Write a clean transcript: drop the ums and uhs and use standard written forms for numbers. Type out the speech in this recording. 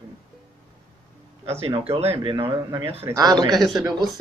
Assim, não que eu lembre, não na minha frente. Ah, nunca recebeu você.